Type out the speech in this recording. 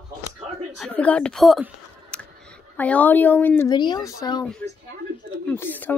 I forgot to put my audio in the video, so I'm sorry.